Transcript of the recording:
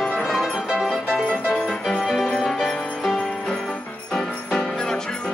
And our true.